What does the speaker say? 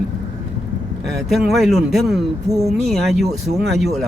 เทิงวัยรุ่นเทิงผู้มีอายุสูงอายุล่ะ